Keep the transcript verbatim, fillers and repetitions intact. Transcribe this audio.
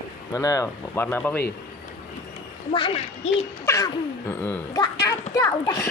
Mana? Warna apa, Pi? Warna hitam. Mm-mm. Gak ada, udah.